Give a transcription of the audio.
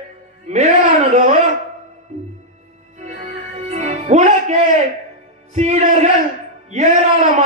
மேலானதோ? உனக்கே சீடர்கள் ஏராளமான.